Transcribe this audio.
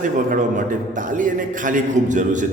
વગાડવા માટે તાલી અને ખાલી ખૂબ જરૂર છે.